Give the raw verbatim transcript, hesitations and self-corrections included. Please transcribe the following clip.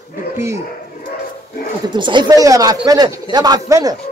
بيبي. انت بتمسحيه فيا يا معفنه، يا معفنه.